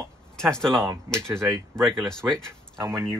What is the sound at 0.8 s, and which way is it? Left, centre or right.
Speech, centre.